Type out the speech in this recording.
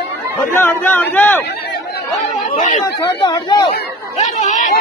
हट जाओ, हट जाओ, हट जाओ, छोड़ दो, हट जाओ।